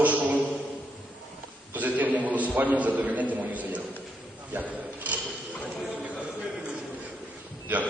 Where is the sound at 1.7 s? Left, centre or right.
Right.